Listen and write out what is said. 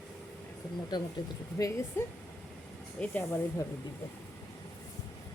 এখন মোটামুটি এতটুকু হয়ে গেছে। এটা আবার এভাবে দিব।